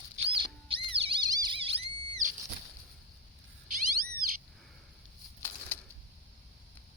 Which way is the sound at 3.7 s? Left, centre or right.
Right.